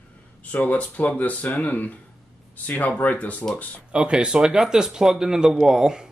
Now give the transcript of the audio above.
So let's plug this in and see how bright this looks. Okay, so I got this plugged into the wall.